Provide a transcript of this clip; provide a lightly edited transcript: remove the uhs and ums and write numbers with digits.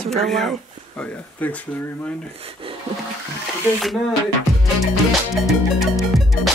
Real life. Oh yeah, thanks for the reminder. Okay, good night.